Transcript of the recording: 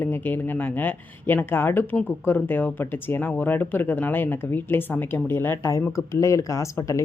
கேளுங்கன்னாங்க. எனக்கு அடுப்பும் குக்கரும் தேவைப்பட்டுச்சு. ஏன்னா ஒரு அடுப்பு இருக்கிறதுனால எனக்கு வீட்டிலேயே சமைக்க முடியலை. டைமுக்கு பிள்ளைகளுக்கு ஹாஸ்பிட்டல்லே.